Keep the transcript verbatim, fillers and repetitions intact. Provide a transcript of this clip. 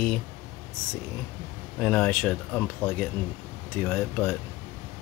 Let's see. I know I should unplug it and do it, but.